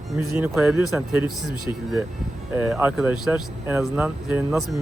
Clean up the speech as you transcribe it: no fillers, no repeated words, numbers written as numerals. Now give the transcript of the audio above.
Müziğini koyabilirsen telifsiz bir şekilde arkadaşlar en azından senin nasıl bir